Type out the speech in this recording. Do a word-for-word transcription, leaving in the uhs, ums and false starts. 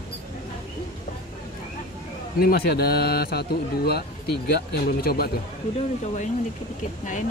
Ini masih ada satu, dua, tiga yang belum dicoba tuh. Udah udah cobain dikit-dikit, nggak enak.